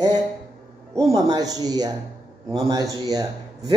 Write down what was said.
É uma magia, uma magia.